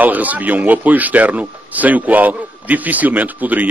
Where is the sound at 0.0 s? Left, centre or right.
Right.